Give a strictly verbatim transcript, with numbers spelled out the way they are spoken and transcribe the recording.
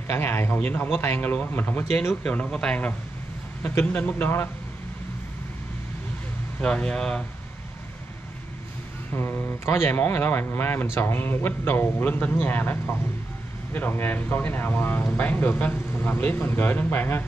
Cả ngày hầu như nó không có tan ra luôn á, mình không có chế nước vô nó không có tan đâu, nó kín đến mức đó đó. Rồi uh, có vài món rồi đó bạn, mai mình soạn một ít đồ linh tinh nhà đó, còn cái đồ nghề mình coi cái nào mà bán được á, mình làm clip mình gửi đến bạn ha.